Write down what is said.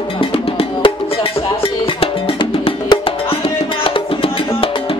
(no speech)